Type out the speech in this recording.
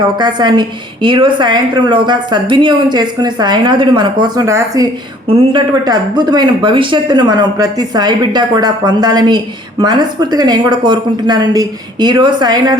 అవకాశాన్ని ఈరోజు సాయంత్రంలోగా సద్వినియోగం చేసుకునే సాయినాథుడు మన కోసం రాసి ఉన్నటువంటి అద్భుతమైన భవిష్యత్తును మనం ప్రతి సాయి బిడ్డ కూడా పొందాలని మనస్ఫూర్తిగా నేను కూడా కోరుకుంటున్నానండి. ఈరోజు సాయినాథుడు.